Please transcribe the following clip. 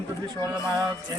Shri Sevalal Maharaj.